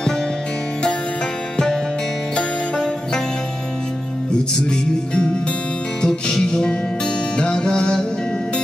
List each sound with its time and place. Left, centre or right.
4.6 s music: left